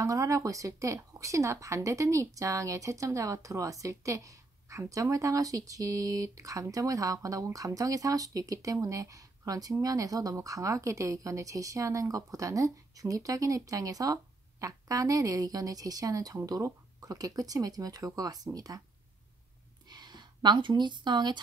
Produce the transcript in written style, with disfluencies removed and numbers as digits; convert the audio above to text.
하라고 했을 때 혹시나 반대되는 입장에 채점자가 들어왔을 때 감점을 당할 수 있지, 감점을 당하거나 혹은 감정이 상할 수도 있기 때문에 그런 측면에서 너무 강하게 내 의견을 제시하는 것보다는 중립적인 입장에서 약간의 내 의견을 제시하는 정도로 그렇게 끝을 맺으면 좋을 것 같습니다. 망중립성의